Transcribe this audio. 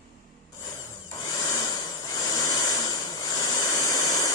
(no speech)